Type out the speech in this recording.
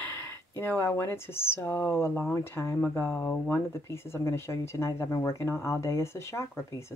You know, I wanted to sew a long time ago. One of the pieces I'm going to show you tonight that I've been working on all day is the chakra piece.